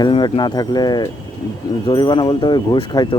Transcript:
Helmet না থাকলে জরিমানা বলতে ওই ঘুষ খাইতো।